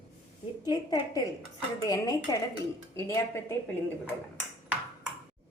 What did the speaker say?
இட்லி தட்டில் சிறிது எண்ணெய் தடவி இடியாப்பத்தை பிழிந்து விடலாம்.